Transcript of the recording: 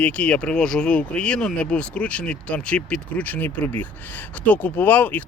Які я привожу в Україну, не був скручений там чи підкручений пробіг. Хто купував і